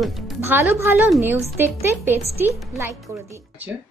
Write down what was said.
ভালো ভালো নিউজ দেখতে পেজটি লাইক করে দিন। আছে।